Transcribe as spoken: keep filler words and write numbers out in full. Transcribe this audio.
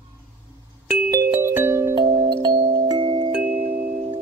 (no speech)